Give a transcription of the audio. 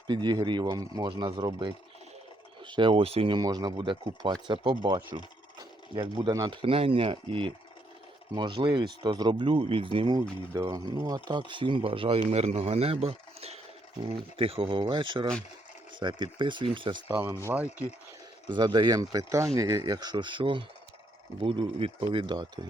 Підігрівом можна зробити. Ще осінню можна буде купатися. Побачу. Як буде натхнення і можливість, то зроблю, відзніму відео. Ну а так, всім бажаю мирного неба, тихого вечора. Все, підписуємося, ставимо лайки, задаємо питання, якщо що, буду відповідати.